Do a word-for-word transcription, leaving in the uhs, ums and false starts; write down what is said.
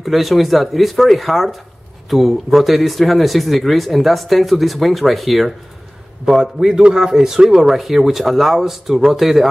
Articulation is that it is very hard to rotate this three hundred sixty degrees, and that's thanks to these wings right here. But we do have a swivel right here which allows us to rotate the